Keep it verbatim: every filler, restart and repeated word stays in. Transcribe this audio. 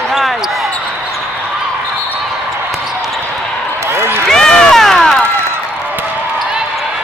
Nice. There you go. Yeah!